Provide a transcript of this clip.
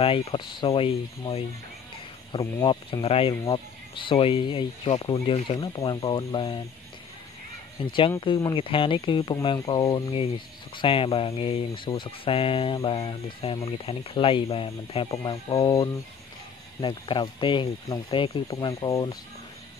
ផុតសួយ កុំឲ្យរងាប់ចង្រៃរងាប់សួយអីជាប់ខ្លួនយើងអញ្ចឹងណាពុកម៉ែបងប្អូនបាទ។ អញ្ចឹងគឺមន្តគាថានេះគឺពុកម៉ែបងប្អូនងាយសិក្សាបាទ ងាយសួរសិក្សាបាទ ដោយសារមន្តគាថានេះខ្លីបាទ។ មិនថាពុកម៉ែបងប្អូននៅក្រៅប្រទេសឬក្នុងប្រទេស គឺពុកម៉ែបងប្អូន។